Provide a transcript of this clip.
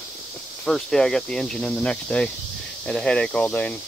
First day I got the engine in, the next day I had a headache all day and